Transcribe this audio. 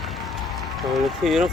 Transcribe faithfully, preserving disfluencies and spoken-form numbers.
자, 원래 이런.